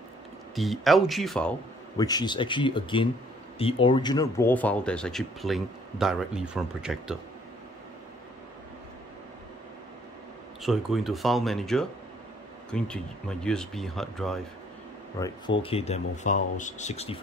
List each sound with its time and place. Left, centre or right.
0.6 s speech: centre
2.0 s speech: centre
10.6 s speech: centre
15.1 s speech: centre